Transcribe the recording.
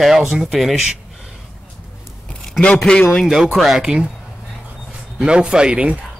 Decals in the finish. No peeling, no cracking, no fading.